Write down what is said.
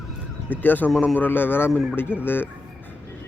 வித்தியாசமான முறையில் வெறா மீன் பிடிக்கிறது.